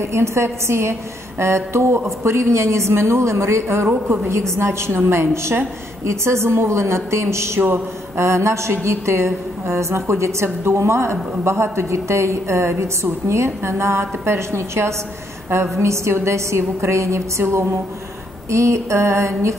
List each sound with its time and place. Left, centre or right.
0.0 s a woman's voice: right